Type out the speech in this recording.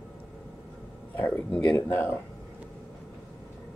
All right, we can get it now.